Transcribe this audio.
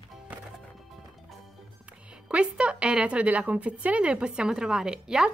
Questo è il retro della confezione dove possiamo trovare gli altri.